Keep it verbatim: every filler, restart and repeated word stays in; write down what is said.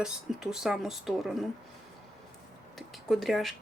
Ту саму сторону. Такі кудряшки.